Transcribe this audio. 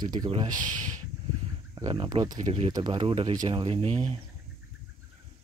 13 akan upload video-video terbaru dari channel ini.